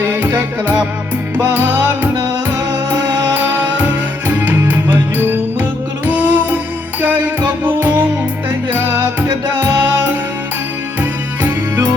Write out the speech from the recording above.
จะกลับบ้านนา มาอยู่เมืองกรุง ใจก็มุ่งแต่อยากจะดัง ดู